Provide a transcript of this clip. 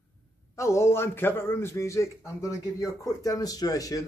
Hello, I'm Kev at Rimmers Music. I'm going to give you a quick demonstration